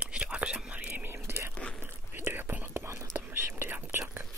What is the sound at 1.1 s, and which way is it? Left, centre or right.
Whispering, right.